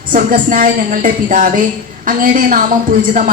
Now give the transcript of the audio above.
സ്വർഗസ്നായ ഞങ്ങളുടെ പിതാവേ, അങ്ങയുടെ നാമം പൂജിതമാ.